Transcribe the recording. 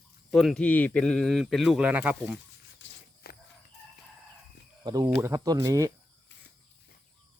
ต้นที่เป็นลูกแล้วนะครับ ผม มาดูนะครับต้นนี้